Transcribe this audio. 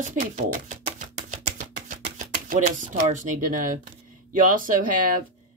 People. What else Taurus need to know? You also have